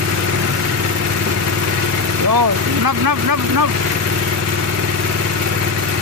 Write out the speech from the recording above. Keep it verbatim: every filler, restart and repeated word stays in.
No, nop, nop, nop, nop.